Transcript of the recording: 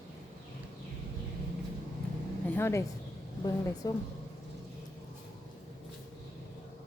ให้เฮาได้เบิ่งได้ชม